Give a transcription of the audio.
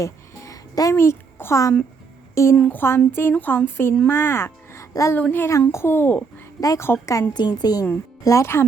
ได้มีความ อิน ความจิ้น ความฟินมาก และลุ้นให้ทั้งคู่ได้คบกันจริงๆ และทำ